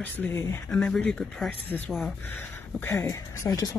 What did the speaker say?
Seriously, and they're really good prices as well. Okay, so I just